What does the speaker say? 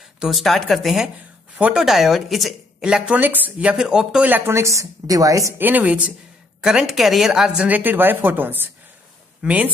तो start करते हैं। Photodiode is electronics या फिर opto electronics device in which current carrier are generated by photons. Means